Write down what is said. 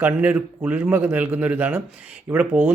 കണ്ണിനൊരു കുളിർമ നൽകുന്നൊരിതാണ്. ഇവിടെ പോകുന്ന.